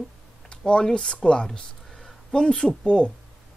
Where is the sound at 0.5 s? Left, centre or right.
Centre.